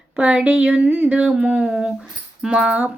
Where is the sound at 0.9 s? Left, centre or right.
Right.